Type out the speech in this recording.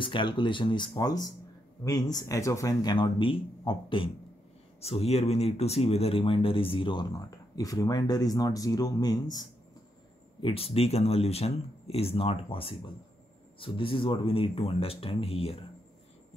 This calculation is false, means h of n cannot be obtained. So here we need to see whether remainder is 0 or not. If remainder is not 0, means its deconvolution is not possible. So this is what we need to understand here.